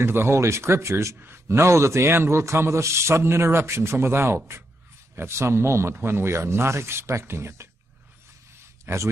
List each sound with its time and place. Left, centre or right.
0.0 s a man's voice: right
8.8 s a man's voice: right